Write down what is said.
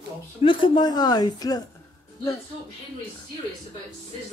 Look at my eyes, look. Look. Let's hope Henry's serious about sizzling.